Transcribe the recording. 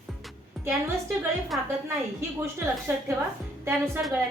कॅनव्हासचे गळे फाकत नाही ही गोष्ट लक्षात ठेवा, त्यानुसार गळ्याची.